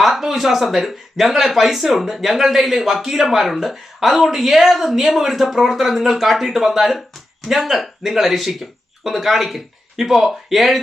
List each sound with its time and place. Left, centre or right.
0.0 s speech: centre